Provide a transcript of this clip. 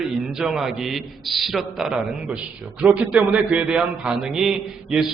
인정하기 싫었다라는 것이죠. 그렇기 때문에 그에 대한 반응이 예수